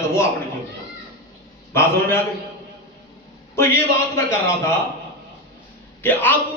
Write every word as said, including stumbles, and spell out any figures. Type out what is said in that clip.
वो आपने क्यों किया? बात समझ में आ गई? तो ये बात मैं कर रहा था कि अब।